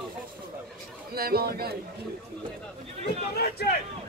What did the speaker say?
Ne, malo ga.